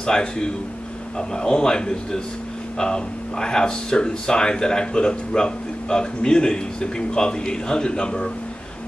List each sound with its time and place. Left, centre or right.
0.0 s speech: centre